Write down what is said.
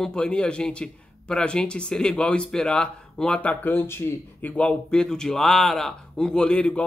Companhia, gente, pra gente seria igual esperar um atacante igual o Pedro de Lara, um goleiro igual